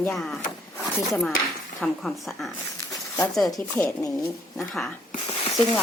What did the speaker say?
ยา ที่จะมาทำความสะอาด ก็เจอที่เพจนี้นะคะ ซึ่งเรา